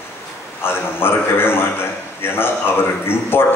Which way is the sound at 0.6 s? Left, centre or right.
Left.